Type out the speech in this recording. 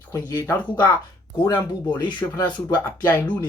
ခွင့်ရေးနောက်တစ်ခုက Golden Boot ပေါ့လေ၊ရွှေဖိနပ်ဆုအတွက်အပြိုင်လုနေ။